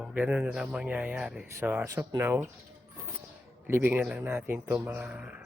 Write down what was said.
Ganun na lang mangyayari. So as of now, libing na lang natin itong mga